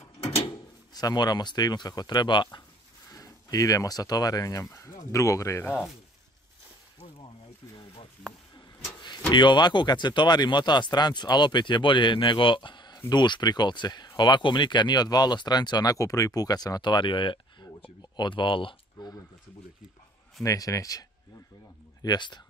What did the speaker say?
Sad moramo stegnuti kako treba i idemo sa tovarenjem drugog reda. I ovako kad se tovari mota strancu, ali opet je bolje nego duž prikolice. Ovako mi nikad nije odvalilo stranice, onako prvi put kad sam natovario je odvalilo. Problem kad se bude kipalo. Neće, neće. Jest.